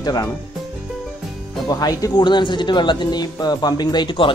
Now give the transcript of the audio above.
ആണ്. അപ്പോൾ ഹൈറ്റ് കൂടുന്നതനുസരിച്ചിട്ട് വെള്ളത്തിന്റെ ഈ പമ്പിംഗ് റേറ്റ് കുറഞ്ഞു.